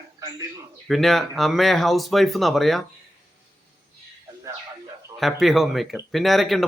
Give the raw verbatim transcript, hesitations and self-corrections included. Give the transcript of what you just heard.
പിന്നെ അമ്മയെ house wife എന്നാ പറയാ? Happy home maker. പിന്നെ ആരൊക്കെയുണ്ട്?